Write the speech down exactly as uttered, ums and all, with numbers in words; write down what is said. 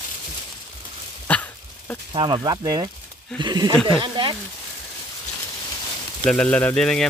Sao mà bắt đi đấy? Lần lần lần đầu tiên anh em.